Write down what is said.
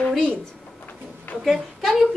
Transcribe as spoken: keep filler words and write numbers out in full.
Read. Okay, can you?